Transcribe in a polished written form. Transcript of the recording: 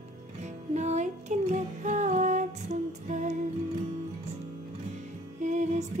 No, it can get hard sometimes. It is.